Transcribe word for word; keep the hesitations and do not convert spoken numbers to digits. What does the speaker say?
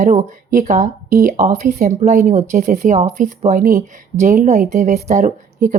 ఇక ఈ ఆఫీస్ ఎంప్లాయీని వచ్చేసేసి ఆఫీస్ బాయ్ని జైల్లో అయితే వేస్తారు. ఇక.